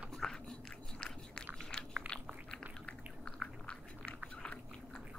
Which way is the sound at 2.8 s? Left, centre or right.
Centre.